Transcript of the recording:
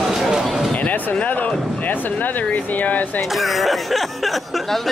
And that's another reason your ass ain't doing it right.